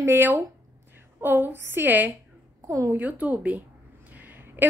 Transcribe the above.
Meu ou se é com o YouTube. Eu